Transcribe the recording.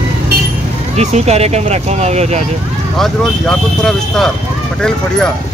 જી, શું કાર્યક્રમ રાખવામાં આવ્યો છે આજે? આજ રોજ યાકુતપુરા વિસ્તાર પટેલ ફળિયા.